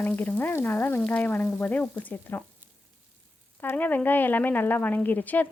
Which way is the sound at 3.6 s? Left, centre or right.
Left.